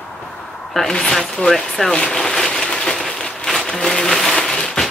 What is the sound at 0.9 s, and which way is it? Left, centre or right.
Speech, centre.